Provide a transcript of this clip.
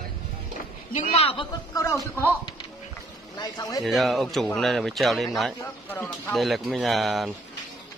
Nhưng mà vẫn có câu đầu chưa có. Thì ông chủ hôm nay là mới treo lên đấy. Đây là cái nhà.